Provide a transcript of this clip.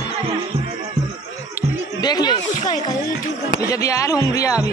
देख ले। कुछ करे। जदी आयल हूँ अभी।